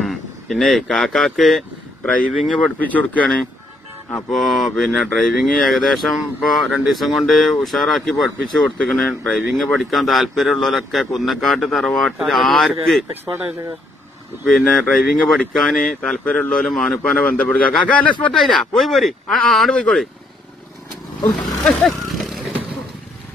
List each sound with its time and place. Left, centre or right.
0.0 s speech: centre
2.0 s speech: centre
4.3 s speech: centre
9.3 s speech: centre
14.4 s speech: centre
16.6 s speech: centre
17.2 s speech: left
18.3 s speech: centre
19.7 s speech: centre
21.3 s vehicle: centre